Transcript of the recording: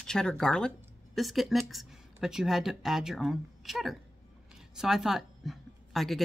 Cheddar garlic biscuit mix, but you had to add your own cheddar. So I thought I could get